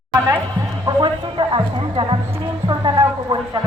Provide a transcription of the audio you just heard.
মহোদয়। উপস্থিত আছেন জনাব শিরিন সুলতানা, উপপরিচালক।